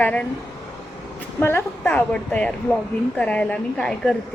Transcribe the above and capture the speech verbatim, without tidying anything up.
कारण मला फक्त आवडतं यार व्लॉगिंग करायला. मी काय करते.